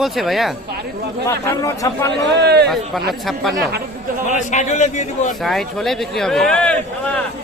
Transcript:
বলছে ভাইয়া? 55, 56। 55, 56। 60 হলে দিয়ে দিব। 60 হলে বিক্রি হবে।